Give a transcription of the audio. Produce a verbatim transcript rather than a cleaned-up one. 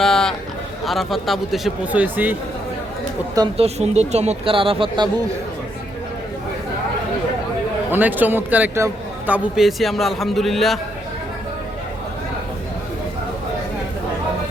আরাফাত তাঁবুতে এসে পৌঁছেছি। অত্যন্ত সুন্দর চমৎকার আরাফাত তাঁবু, অনেক চমৎকার একটা তাঁবু পেয়েছি আমরা আলহামদুলিল্লাহ।